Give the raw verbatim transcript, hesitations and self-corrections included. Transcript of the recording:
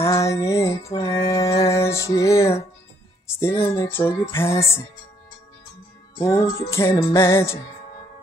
In class, yeah. Still make sure you're passing. Oh, you can't imagine.